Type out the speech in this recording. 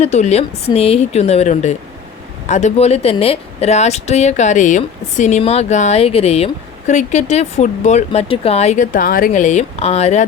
തുല്യം സ്നേഹിക്കുന്നവരുണ്ട്. അതുപോലെ തന്നെ രാഷ്ട്രീയക്കാരെയും സിനിമാ ഗായകരെയും ക്രിക്കറ്റ്, ഫുട്ബോൾ, മറ്റു കായിക താരങ്ങളെയും.